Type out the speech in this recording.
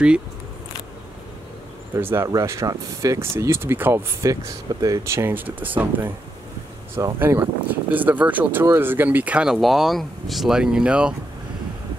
Street. There's that restaurant Fix. It used to be called Fix, but they changed it to something. So anyway, this is the virtual tour. This is going to be kind of long, just letting you know.